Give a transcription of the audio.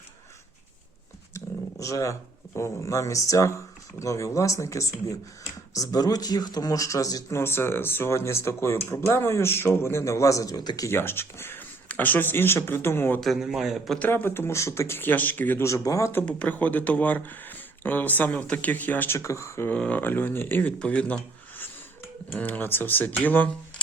Вже на місцях нові власники собі зберуть їх, тому що зіткнувся сьогодні з такою проблемою, що вони не влазять у такі ящики. А щось інше придумувати немає потреби, тому що таких ящиків є дуже багато, бо приходить товар саме в таких ящиках Альоні, і відповідно це все діло.